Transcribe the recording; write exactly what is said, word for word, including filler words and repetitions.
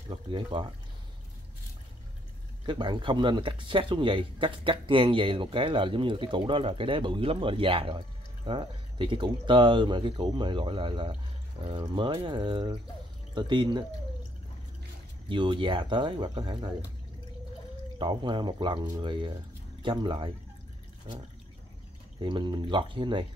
Gọt rễ bỏ. Các bạn không nên cắt sát xuống vậy, cắt cắt ngang vậy một cái là giống như cái củ đó là cái đế bự lắm rồi, già rồi đó. Thì cái củ tơ mà cái củ mà gọi là là uh, mới uh, tơ tin đó, vừa già tới hoặc có thể là trổ hoa một lần rồi chăm lại đó. Thì mình mình gọt như thế này.